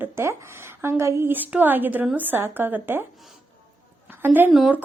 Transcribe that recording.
ಹಾಗಾಗಿ ಇಷ್ಟು ಆಗಿದ್ರೂ ಸಾಕಾಗುತ್ತೆ. ಅಂದರೆ.